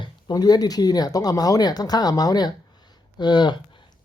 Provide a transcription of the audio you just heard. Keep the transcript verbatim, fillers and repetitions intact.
ตรง USDT เนี่ย ตรง amount เนี่ย ข้างๆ amount เนี่ย เออ